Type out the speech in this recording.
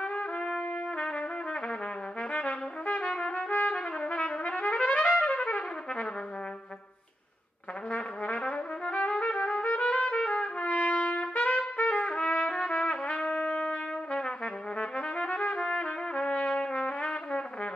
(no speech)